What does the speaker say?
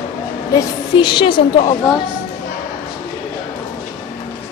There's fishes on top of us.